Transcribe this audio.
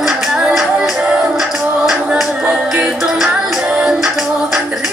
Dale lento, un poquito más lento.